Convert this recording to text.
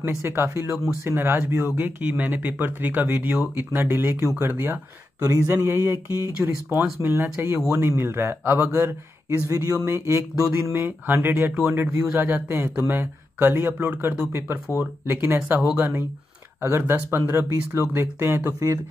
में से काफ़ी लोग मुझसे नाराज़ भी होंगे कि मैंने पेपर 3 का वीडियो इतना डिले क्यों कर दिया। तो रीज़न यही है कि जो रिस्पॉन्स मिलना चाहिए वो नहीं मिल रहा है। अब अगर इस वीडियो में 1-2 दिन में 100 या 200 व्यूज़ आ जाते हैं तो मैं कल ही अपलोड कर दूँ पेपर 4, लेकिन ऐसा होगा नहीं। अगर 10, 15, 20 लोग देखते हैं तो फिर।